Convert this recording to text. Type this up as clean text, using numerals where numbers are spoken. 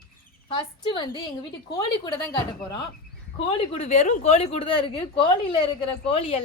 First வந்து எங்க வீட்டு கோழி கூட தான் காட்ட போறோம். கோழி கூடு வெறும் கோழி கூடு தான் இருக்கு. கோழியில இருக்கிற கோழி.